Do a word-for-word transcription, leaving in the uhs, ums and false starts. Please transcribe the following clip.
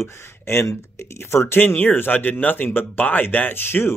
And for ten years, I did nothing but buy that shoe.